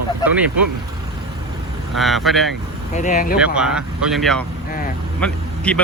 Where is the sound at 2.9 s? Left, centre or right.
Left.